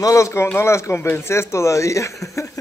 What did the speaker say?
No las convences todavía.